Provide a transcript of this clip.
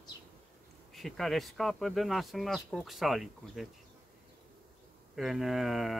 Și care scapă dă nas în nas cu oxalicul. Deci, în